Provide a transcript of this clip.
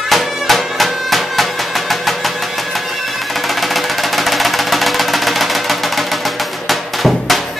(no speech)